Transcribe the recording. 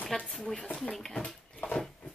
Platz, wo ich was hinlegen kann.